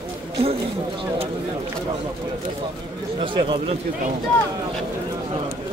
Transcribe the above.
Nasıl yapabilirim ki? Tamam.